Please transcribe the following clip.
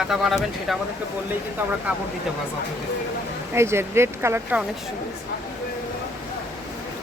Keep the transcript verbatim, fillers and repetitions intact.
হাতা বানাবেন সেটা আমাদেরকে বললেই কিন্তু আমরা কাপড় দিতে পারবো আপনাদের। এই যে রেড কালারটা অনেক সুন্দর।